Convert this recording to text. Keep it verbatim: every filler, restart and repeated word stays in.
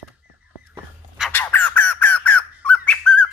(no speech)